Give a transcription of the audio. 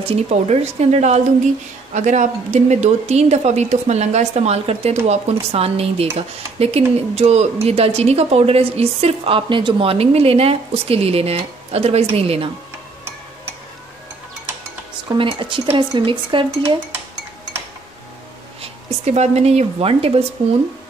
चीनी पाउडर इसके अंदर डाल दूंगी। अगर आप दिन में 2-3 दफ़ा भी तुख्म मलंगा इस्तेमाल करते हैं तो वो आपको नुकसान नहीं देगा। लेकिन जो ये दालचीनी का पाउडर है ये सिर्फ आपने जो मॉर्निंग में लेना है उसके लिए लेना है, अदरवाइज़ नहीं लेना। इसको मैंने अच्छी तरह इसमें मिक्स कर दिया है। इसके बाद मैंने ये 1 टेबलस्पून।